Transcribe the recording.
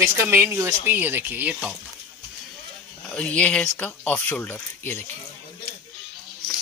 इसका main USP ये देखिए, ये टॉप और ये है इसका ऑफ शोल्डर, ये देखिए।